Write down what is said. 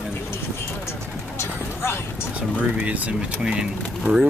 And some rubies in between.